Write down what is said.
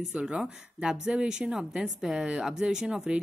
சொல்கிறோம். The observation of.